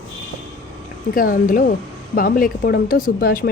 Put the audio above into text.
ఇంకా అందులో బాంబు లేకపోవడంతో సుభాష్.